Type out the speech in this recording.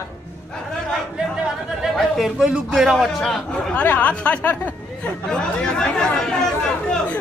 भाई तेरे को ही लुक दे रहा हूँ। अच्छा। अरे हाथ आ जा।